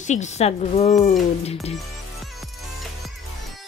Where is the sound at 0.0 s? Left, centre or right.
Left.